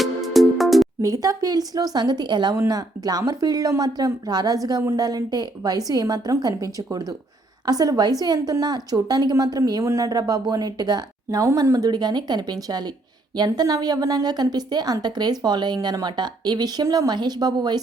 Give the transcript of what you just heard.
మిగతా ఫీల్డ్స్లో సంగతి ఎలా ఉన్నా గ్లామర్ ఫీల్డ్లో మాత్రం రారాజుగా ఉండాలంటే వయసు ఏమాత్రం కనిపించకూడదు. అసలు వయసు ఎంతున్నా చూడటానికి మాత్రం ఏమున్నాడ్రా బాబు అనేట్టుగా నవమన్మధుడిగానే కనిపించాలి. ఎంత నవయవ్వనంగా కనిపిస్తే అంత క్రేజ్ ఫాలోయింగ్ అనమాట. ఈ విషయంలో మహేష్ బాబు వయసు.